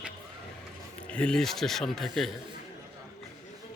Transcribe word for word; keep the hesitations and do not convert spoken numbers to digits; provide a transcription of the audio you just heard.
Hili station থেকে।